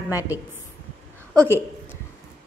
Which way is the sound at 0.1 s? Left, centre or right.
Centre.